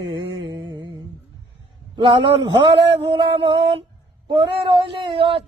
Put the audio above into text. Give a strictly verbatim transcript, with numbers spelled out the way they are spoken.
লালন ভলে ভোলা মন পরে রইলি।